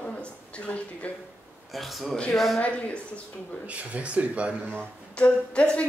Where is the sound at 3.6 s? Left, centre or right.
Right.